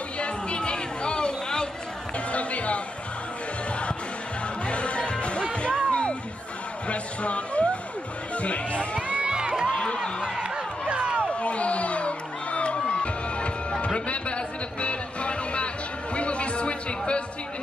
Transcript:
Yes, in, oh, out of the up. Food, restaurant, place. Remember, as in the third and final match, we will be switching first team to